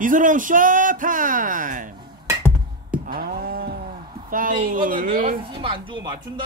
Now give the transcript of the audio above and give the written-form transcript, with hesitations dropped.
이소롱 showtime. 아, 근데 이거는 내가 파울. 힘 안 주고 맞춘다.